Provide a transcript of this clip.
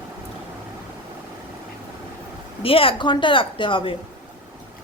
দিয়ে 1 ঘন্টা রাখতে হবে।